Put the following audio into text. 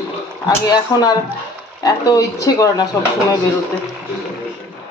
আগে, এখন আর এত ইচ্ছে করে না সবসময় বেরোতে।